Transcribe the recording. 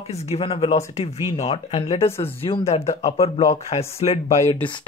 Is given a velocity v naught, and let us assume that the upper block has slid by a distance.